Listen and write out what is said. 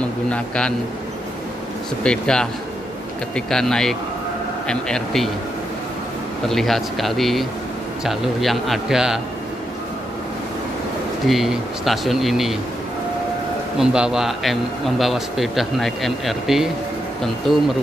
Menggunakan sepeda ketika naik MRT. Terlihat sekali jalur yang ada di stasiun ini. Membawa sepeda naik MRT tentu.